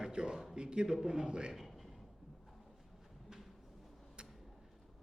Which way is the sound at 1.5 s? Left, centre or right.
Centre.